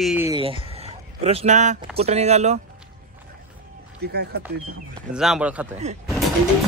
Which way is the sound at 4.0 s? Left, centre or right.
Right.